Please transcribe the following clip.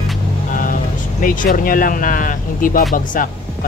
Make sure nyo lang na hindi babagsak.